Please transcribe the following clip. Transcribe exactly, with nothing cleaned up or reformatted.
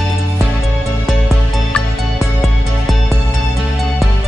(no speech)